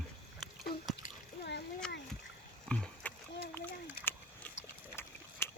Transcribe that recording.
หนูยังไม่ได้ ยังไม่ได้